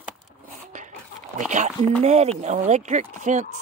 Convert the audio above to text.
We got netting, electric fence.